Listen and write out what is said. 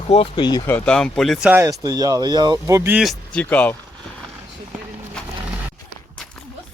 Ховку їхав, там поліцаї стояли, я в об'їзд тікав.